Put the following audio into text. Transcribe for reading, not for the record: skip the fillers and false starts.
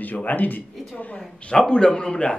Handiti? Ichokwadi. Zvabuda muno mudare.